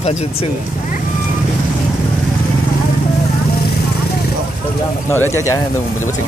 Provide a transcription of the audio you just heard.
Phan Sư. Rồi để trả em mình.